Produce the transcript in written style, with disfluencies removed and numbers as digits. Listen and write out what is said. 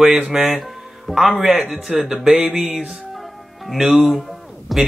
Anyways, man, I'm reacting to DaBaby's new video.